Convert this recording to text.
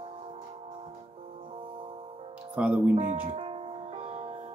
Father, we need you.